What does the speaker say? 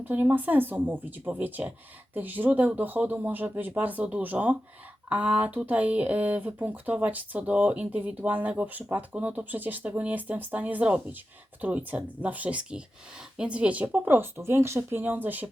To nie ma sensu mówić, bo wiecie, tych źródeł dochodu może być bardzo dużo, a tutaj wypunktować co do indywidualnego przypadku, no to przecież tego nie jestem w stanie zrobić w trójce dla wszystkich. Więc wiecie, po prostu większe pieniądze się